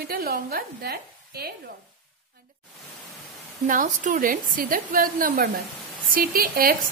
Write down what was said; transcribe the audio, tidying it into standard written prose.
Longer than a rod. Now students, see the 12th number map. City X.